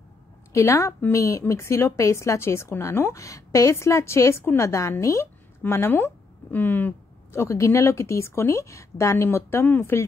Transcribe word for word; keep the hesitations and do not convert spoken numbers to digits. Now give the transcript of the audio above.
ఇలా మీ మిక్సీలో పేస్ట్లా చేసుకున్నాను. పేస్ట్లా చేసుకున్న దాన్ని మనము ఒక గిన్నెలోకి తీసుకొని దాన్ని మొత్తం ఫిల్టర్.